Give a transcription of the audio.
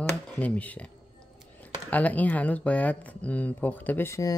نمی‌شه. الان این هنوز باید پخته بشه.